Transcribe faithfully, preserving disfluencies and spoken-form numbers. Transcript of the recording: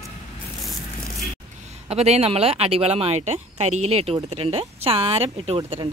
അപ്പോൾ ഇതേ നമ്മൾ അടിവളമായിട്ട് കരിയില ഇട്ട് കൊടുത്തിട്ടുണ്ട്, ചാരം ഇട്ട് കൊടുത്തിട്ടുണ്ട്.